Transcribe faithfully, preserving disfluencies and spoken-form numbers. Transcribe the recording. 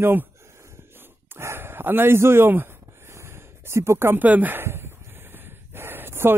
Analizują z hipokampem, co.